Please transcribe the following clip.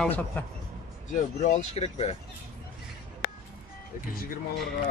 Алышат да. Же бирөө алыш керекпи? 220ларга.